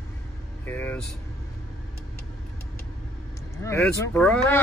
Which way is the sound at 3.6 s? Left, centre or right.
Centre.